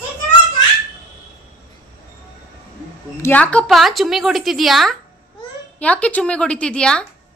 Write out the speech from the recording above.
ಯಾಕಪ್ಪ ಚುಮ್ಮಿಗೆ ಹೊಡಿತಿದ್ಯಾ? ಯಾಕೆ ಚುಮ್ಮಿಗೆ ಹೊಡಿತಿದ್ಯಾ?